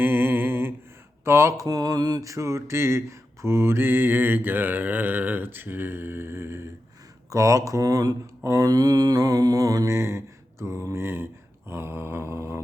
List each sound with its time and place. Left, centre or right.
0.0 s a sound: right
1.2 s mantra: right
7.3 s mantra: right
11.0 s speech: right
11.7 s mantra: right